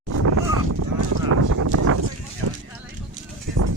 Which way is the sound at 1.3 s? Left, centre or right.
Right.